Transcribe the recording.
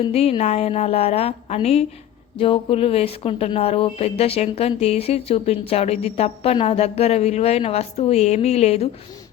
నాయనలారా అని జోకులు వేసుకుంటున్నారు. ఓ పెద్ద శంఖం తీసి చూపించాడు. ఇది తప్ప నా దగ్గర విలువైన వస్తువు ఏమీ లేదు.